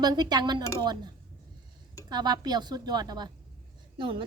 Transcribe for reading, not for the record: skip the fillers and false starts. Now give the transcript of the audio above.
เบิ่งคือจังมันอ่อนๆน่ะก็ว่าเปรี้ยวสุดยอดแล้วว่ะ นู่นมัน